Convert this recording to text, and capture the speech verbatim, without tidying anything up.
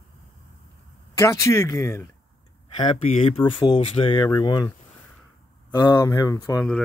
Got you again. Happy April Fool's Day, everyone. Oh, I'm having fun today.